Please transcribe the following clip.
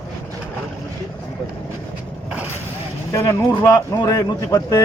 கேளுங்க, 100 ரூபா, 100, 110.